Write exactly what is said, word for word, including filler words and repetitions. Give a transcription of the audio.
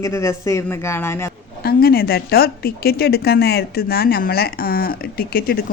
രസമായിരുന്നു കാണാൻ. അങ്ങനെ കേട്ടോ, ടിക്കറ്റ് എടുക്കാൻ നേരത്ത് ഇതാ നമ്മളെ ടിക്കറ്റ് എടുക്കും.